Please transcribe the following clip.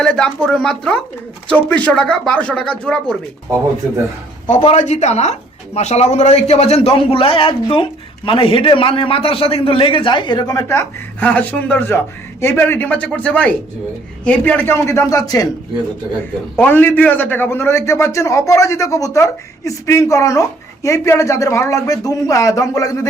তাহলে দাম পড়বে মাত্র 2400 টাকা, 1200 টাকা জোড়া পড়বে। অপরাজিতা। অপরাজিতা না? মাশাআল্লাহ বন্ধুরা দেখতে পাচ্ছেন দমগুলো একদম মানে হেঁটে মানে মাথার সাথে কিন্তু লেগে যায় এরকম একটা সৌন্দর্য। এই পেয়ার ডিম বাচ্চা করছে ভাই? জি ভাই। এই পেয়ার কেমন কি দাম চাচ্ছেন? 2000 টাকা একদম। অনলি 2000 টাকা। বন্ধুরা দেখতে পাচ্ছেন অপরাজিত কবুতর স্প্রিং করানো। এই পেয়ারে যাদের ভালো লাগবে দমগুলো কিন্তু।